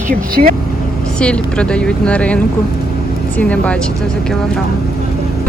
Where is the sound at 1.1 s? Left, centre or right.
Centre.